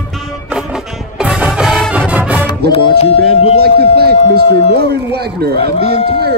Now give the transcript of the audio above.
The marching band would like to thank Mr. Norman Wagner and the entire